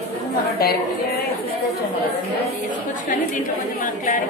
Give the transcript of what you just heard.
మనం డైరెక్ట్గా వేసుకోవచ్చు, కానీ దీంట్లో కొంచెం మనకు క్లారిటీ.